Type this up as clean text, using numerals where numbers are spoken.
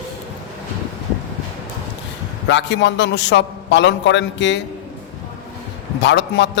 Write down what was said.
রাখি বন্ধন উৎসব পালন করেন কে? ভারত মাতা।